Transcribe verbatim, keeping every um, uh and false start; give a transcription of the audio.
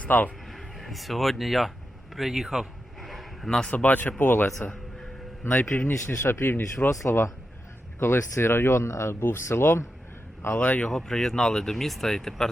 Став. І сьогодні я приїхав на Собаче поле. Це найпівнічніша північ Вроцлава. Колись цей район е, був селом, але його приєднали до міста, і тепер.